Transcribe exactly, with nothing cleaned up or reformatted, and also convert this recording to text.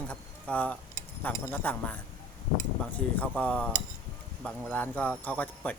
ครับ ก็ต่างคนก็ต่างมา บางทีเขาก็ บางร้านก็เขาก็เปิด